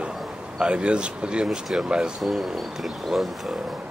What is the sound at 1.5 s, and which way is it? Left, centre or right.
Speech, centre.